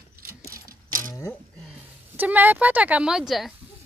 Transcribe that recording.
Tumepata kamoja.